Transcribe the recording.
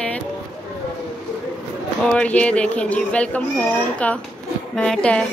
और ये देखें जी, welcome home का मैट है।